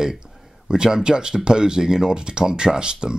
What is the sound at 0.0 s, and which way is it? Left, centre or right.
Speech, centre.